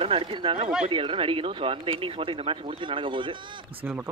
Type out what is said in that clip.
Run அடிச்சிருந்தாங்க, 37 run அடிக்கணும். So அந்த innings மட்டும் இந்த மேட்ச் முடிச்சு நடக்க போகுது. சிங்கிள் மட்டும்.